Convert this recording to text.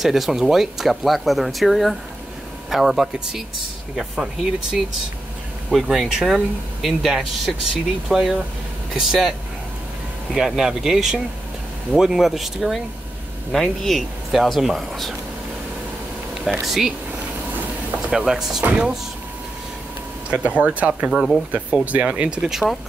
Say this one's white. It's got black leather interior, power bucket seats. You got front heated seats, wood grain trim, in-dash 6 CD player, cassette. You got navigation, wood and leather steering, 98,000 miles. Back seat. It's got Lexus wheels. It's got the hardtop convertible that folds down into the trunk.